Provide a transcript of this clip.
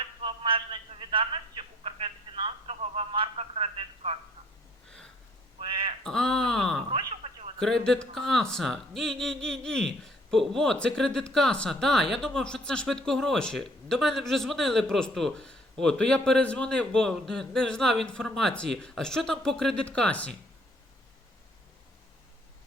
Обмеженої відповідальності «Укркредитфінанс», торгова марка «Кредиткаса». Ви А, гроші хотіли? Кредиткаса. Ні, ні, ні, ні. Во, це кредиткаса, да. Я думав, що це швидко гроші. До мене вже дзвонили просто. О, то я передзвонив, бо не знав інформації. А що там по кредиткасі?